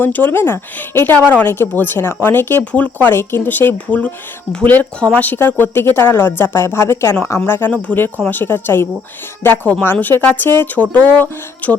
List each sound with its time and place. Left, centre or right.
0.0 s a woman's voice: left
3.1 s a woman's voice: left